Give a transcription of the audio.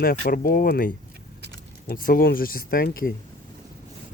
Не фарбований. От салон вже чистенький.